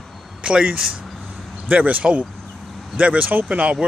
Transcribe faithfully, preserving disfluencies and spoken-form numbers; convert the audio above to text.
Place, there is hope. There is hope in our world.